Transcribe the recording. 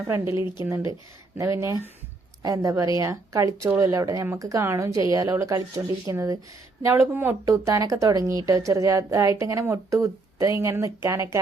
ഫ്രണ്ടിലിരിക്കുന്നുണ്ട്. എന്നാൽ പിന്നെ എന്താ പറയുക, കളിച്ചോളുമല്ലോ അവിടെ, നമുക്ക് കാണുകയും ചെയ്യാമല്ലോ അവൾ കളിച്ചുകൊണ്ടിരിക്കുന്നത്. പിന്നെ അവളിപ്പോൾ മുട്ടുകുത്താനൊക്കെ തുടങ്ങിയിട്ടോ, ചെറുതായിട്ട് ഇങ്ങനെ മുട്ടുകുത്തി ഇങ്ങനെ നിൽക്കാനൊക്കെ.